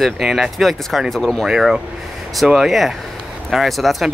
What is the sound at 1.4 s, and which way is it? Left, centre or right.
Speech, centre.